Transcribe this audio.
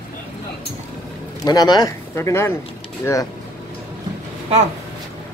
Manama Terminal. Yeah.